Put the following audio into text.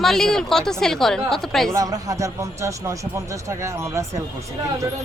Normally কত sell করেন, কত প্রাইস? এগুলো আমরা 1050, 950 টাকা আমরা সেল করছি, কিন্তু।